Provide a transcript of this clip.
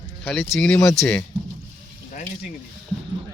খালি চিংড়ি মাছে। ডাইনি চিংড়ি।